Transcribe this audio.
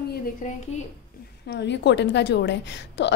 ये देख रहे हैं कि ये कॉटन का जोड़ है, तो।